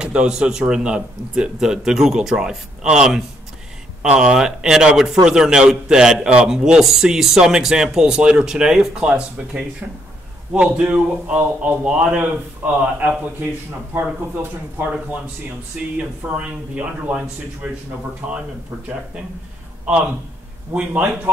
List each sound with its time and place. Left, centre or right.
0.0 s a man's voice: centre
16.0 s speech: centre
20.7 s a man's voice: centre